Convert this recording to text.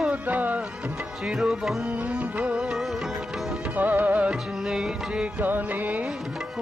দ্বার চিরবন্ধ, আজ নেই যে গানে।